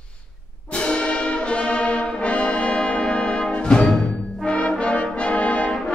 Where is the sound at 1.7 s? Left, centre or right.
Left.